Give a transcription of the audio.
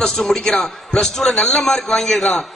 +2 முடிக்கிறான். +2ல நல்ல மார்க் வாங்கிடுறான்.